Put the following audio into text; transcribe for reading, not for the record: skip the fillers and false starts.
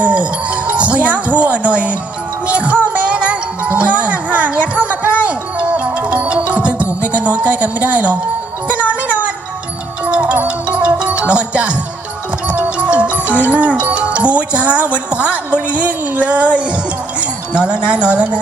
อ ขอยังชั่วหน่อย มีข้อแม้นะ ทำไมอะ นอนห่างๆอย่าเข้ามาใกล้ เป็นผมในกันนอนใกล้กันไม่ได้หรอ จะนอนไม่นอน นอนจ้ะ ดีมาก บูชาเหมือนพระบนหิ้งเลย นอนแล้วนะ นอนแล้วนะ